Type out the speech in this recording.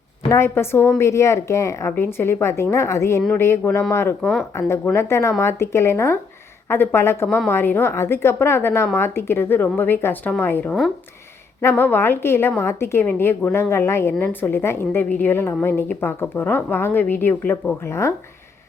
நான் இப்போ சோம்பேறியாக இருக்கேன் அப்படின்னு சொல்லி பார்த்திங்கன்னா அது என்னுடைய குணமாக இருக்கும். அந்த குணத்தை நான் மாற்றிக்கலைன்னா அது பழக்கமாக மாறிடும். அதுக்கப்புறம் அதை நான் மாற்றிக்கிறது ரொம்பவே கஷ்டமாயிரும். நம்ம வாழ்க்கையில் மாற்றிக்க வேண்டிய குணங்கள்லாம் என்னன்னு சொல்லி தான் இந்த வீடியோவில் நம்ம இன்றைக்கி பார்க்க போகிறோம். வாங்க வீடியோக்குள்ளே போகலாம்.